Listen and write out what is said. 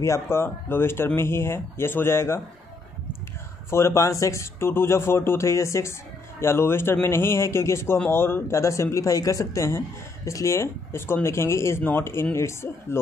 भी आपका lowest term में ही है, यस हो जाएगा। 4/6, 2 2 जो 4, 2 3 जो 6, या लोवेस्ट टर्म में नहीं है क्योंकि इसको हम और ज़्यादा सिंप्लीफाई कर सकते हैं, इसलिए इसको हम लिखेंगे is not in its.